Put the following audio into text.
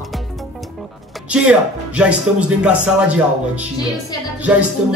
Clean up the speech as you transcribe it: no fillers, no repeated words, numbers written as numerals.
Tia, já estamos dentro da sala de aula, tia. Tio, você é da Já estamos.